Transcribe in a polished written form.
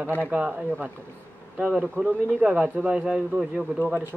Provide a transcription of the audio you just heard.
なかなか良かったです。だけどこのミニカーが発売される当時、よく動画で紹